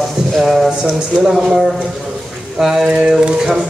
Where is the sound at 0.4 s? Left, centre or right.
Centre.